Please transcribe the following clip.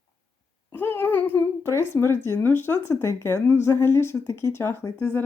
При смерті, ну що це таке? Ну взагалі, що такий чахлий? Ти зараз.